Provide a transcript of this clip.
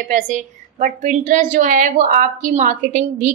पैसे, but Pinterest जो है वो आपकी मार्केटिंग भी।